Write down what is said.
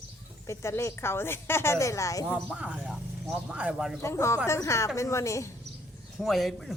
เป็นตะเลขเขา ได้หลาย หอบมาล่ะหอบมาแล้วบัดนี้ ทั้งหอบทั้งหาบเป็นบ่นี่ ห้วย